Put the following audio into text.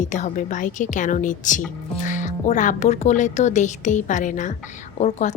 নিতে হবে, বাইকে কেন নিচ্ছি? ওর আব্বুর কোলে তো দেখতেই পারে না। ওর কথা।